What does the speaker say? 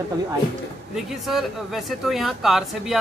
कभी आएंगे? देखिए सर, वैसे तो यहाँ कार से भी आ